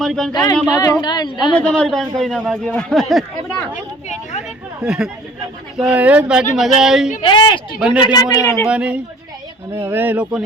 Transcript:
તમારી પાસે કઈ ના માગો, અમે તમારી પાસે કઈ ના માગીએ. તો એ જ, બાકી મજા આવી બંને ટીમોને રમવાની. અને હવે એ લોકો.